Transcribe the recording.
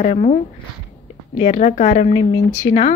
కారము ఎర్ర కారంని మించిన.